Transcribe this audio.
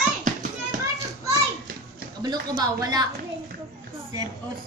Kabalo ko ba? Wala. Sir.